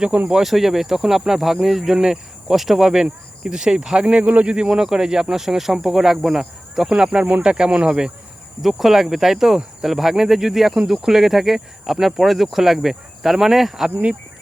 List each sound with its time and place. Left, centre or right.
0.4 s speech: centre; by 4.5 s right
4.5 s speech: centre
8.6 s speech: centre